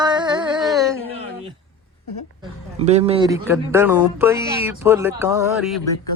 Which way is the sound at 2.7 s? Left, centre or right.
Centre.